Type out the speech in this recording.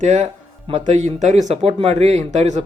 ಮತ್ತು ಇಂಥವ್ರಿಗೆ ಸಪೋರ್ಟ್ ಮಾಡಿರಿ, ಇಂಥವ್ರಿಗೆ.